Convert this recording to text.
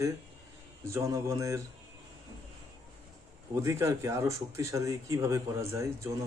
জনগণের অধিকারকে আরও শক্তিশালী কিভাবে করা যায়।